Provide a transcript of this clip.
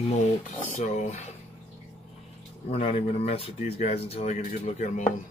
Molt, so we're not even going to mess with these guys until I get a good look at them all.